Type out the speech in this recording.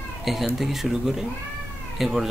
এখান থেকে শুরু করে এ পর্যন্ত।